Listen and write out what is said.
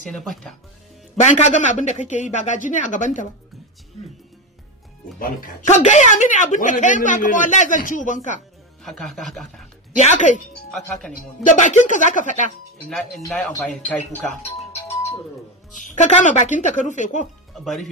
Sai na batta. Bayan ka gama abin da kake yi, ba ga jini a gabanta ba. Ubanka. Ka gaya mini abin da kai ba ka ba, wallahi zan ci ubanka. Haka haka haka haka haka. Ya kai? Haka haka ne, mommy. Da bakinka zaka faɗa. Na yi amfani da ta yi kuka. Ka kama bakinta ka rufe ko? Ba rufe.